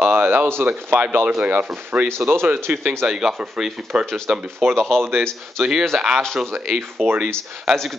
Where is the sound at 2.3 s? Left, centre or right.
Right.